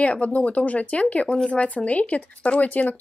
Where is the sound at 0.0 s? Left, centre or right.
Left.